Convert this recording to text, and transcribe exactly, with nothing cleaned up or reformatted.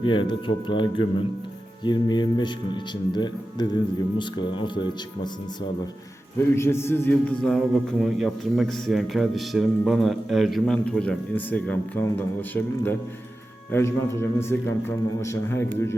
Bir yerde toprağa gömün. yirmi yirmi beş gün içinde dediğiniz gibi muskaların ortaya çıkmasını sağlar. Ve ücretsiz yıldızname bakımı yaptırmak isteyen kardeşlerim bana Ercüment Hocam Instagram kanalından ulaşabilirler. Ercüment Hocam Instagram kanalına ulaşan herkese ücretsiz